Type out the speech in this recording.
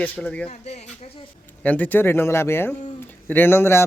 చేసుకోలేదుగా. ఎంత ఇచ్చావు? 250? 250.